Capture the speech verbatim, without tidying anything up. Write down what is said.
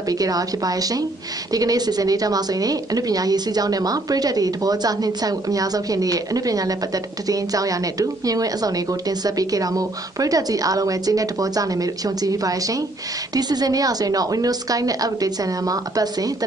ပေးခဲ့တာဖြစ်ပါရဲ့ရှင်။ဒီကနေ့စီစဉ်လေးတက်မှာဆိုရင်အနုပညာရေးစည်းကြောင်းထဲမှာပရိသတ်တွေသဘောကျနှင့်ချိုက်မှုအများဆုံးဖြစ်နေတဲ့ အနုပညာနဲ့ပတ်သက်တဲ့သတင်းအကြောင်းအရာနဲ့အတူမြင်ကွင်းအစုံတွေကိုတင်ဆက်ပေးခဲ့တာမို့ ပရိသတ်ကြီးအားလုံးပဲကျင်းတဲ့သဘောကျနေမယ်လို့ယုံကြည်မိပါရဲ့ရှင်။ဒီစီစဉ်လေးရဆိုရင်တော့ Windows Sky နဲ့ Update Channel မှာအပတ်စဉ်